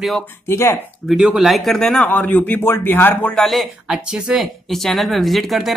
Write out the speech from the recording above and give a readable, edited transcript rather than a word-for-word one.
प्रयोग, ठीक है। वीडियो को लाइक कर देना और UP board Bihar board डाले अच्छे से इस चैनल पर विजिट करते।